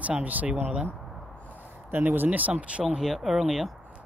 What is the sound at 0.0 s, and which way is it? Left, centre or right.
Speech, right.